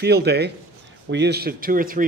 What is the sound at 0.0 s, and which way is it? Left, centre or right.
A man's voice, centre.